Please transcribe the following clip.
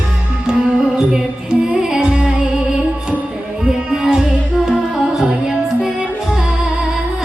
เก่าเก็บแค่ไหน แต่ยังไงก็ยังแสนหวา